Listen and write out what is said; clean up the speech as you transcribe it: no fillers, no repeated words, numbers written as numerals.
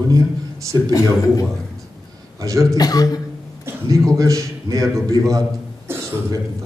Македонија се пријавуваат, а жртвите никогаш не ја добиваат соодветната.